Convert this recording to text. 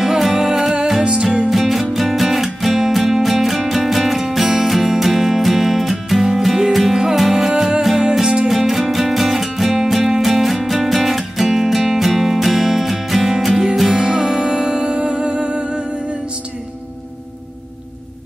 Caused it. You caused it. You caused it.